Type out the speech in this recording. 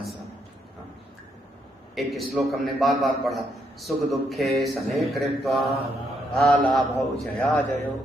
एक श्लोक हमने बार बार पढ़ा, सुख दुखे समे कृत्वा लाभौ जया जयो।